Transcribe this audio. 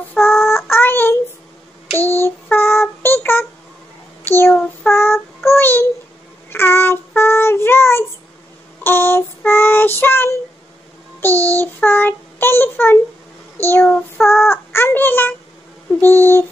For orange, P for peacock, Q for queen, R for rose, S for swan, T for telephone, U for umbrella, V.